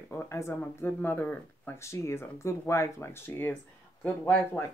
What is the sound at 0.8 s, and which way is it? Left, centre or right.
Speech, left.